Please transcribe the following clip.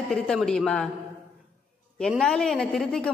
திருத்த முடியுமா? என்னால் என்னை திருத்திக்க.